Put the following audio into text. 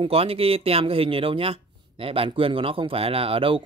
Không có những cái tem cái hình này đâu nhá. Đấy, bản quyền của nó không phải là ở đâu.